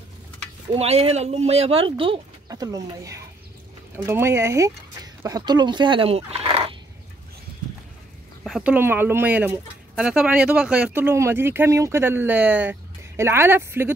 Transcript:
ومعايا هنا اللميه برضو، هات اللميه، اللميه اهي، بحط لهم فيها ليمون، بحط لهم مع اللميه ليمون. أنا طبعا يا دوبك غيرت لهم ادي كام يوم كده العلف، لقيت.